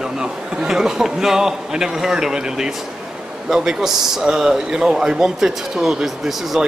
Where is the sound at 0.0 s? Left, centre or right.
Centre.